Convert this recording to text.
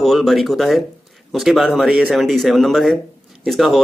Whole बारीक होता है। उसके बाद हमारे ये 77 नंबर है, इसका होल।